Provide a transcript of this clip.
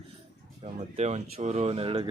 ಈಗ ಮತ್ತೆ ಒಂಚೂರು ನೆರಳು.